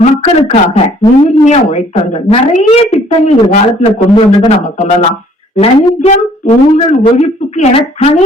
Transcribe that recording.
மக்களுக்காக நேர்மையா உழைத்தவர்கள். நிறைய திட்டங்கள் இந்த காலத்துல கொண்டு வந்ததை நம்ம சொல்லலாம். லஞ்சம் ஊழல் ஒழிப்புக்கு என தனி